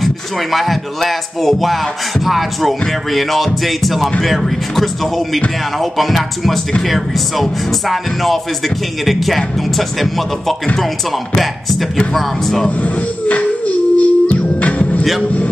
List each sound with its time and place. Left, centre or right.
0.0 s music: centre
7.9 s music: centre
12.1 s speech: centre
12.6 s music: left